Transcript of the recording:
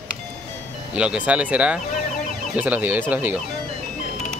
Y lo que sale será, yo se los digo, yo se los digo.